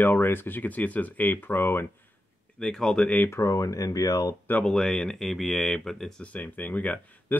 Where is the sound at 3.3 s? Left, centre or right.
Left.